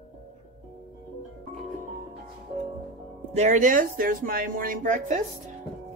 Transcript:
There it is. There's my morning breakfast.